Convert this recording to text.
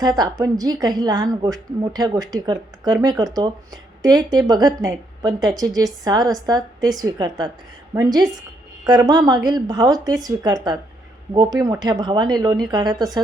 अर्थात आपण जी काही लहान गोष्ट, मोठ्या गोष्टी कर्मे करतो ते ते बघत नाहीत, पण त्याचे जे सार असतात ते स्वीकारतात. म्हणजेच कर्मामागील भाव ते स्वीकारतात. गोपी मोठ्या भावाने लोणी काढत असत.